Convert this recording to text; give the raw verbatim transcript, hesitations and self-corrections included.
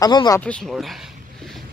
अब हम वापस मुड़।